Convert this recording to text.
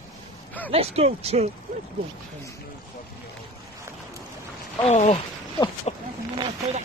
Let's go, champ. Let's go, champ. Oh.